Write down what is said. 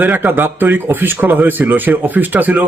একটা দাপ্তরিক অফিস খোলা হয়েছিল, সেই অফিসটা ছিল।